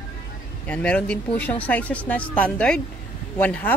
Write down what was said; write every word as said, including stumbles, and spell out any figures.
Yan, meron din po siyang sizes na standard, one half.